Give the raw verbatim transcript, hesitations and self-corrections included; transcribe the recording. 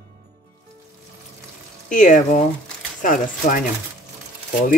I evo, sada sklanjam foliju.